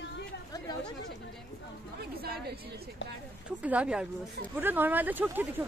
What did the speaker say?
Çok güzel bir açıyla çektiler. Çok güzel bir yer burası. Burada normalde çok kedi köpek.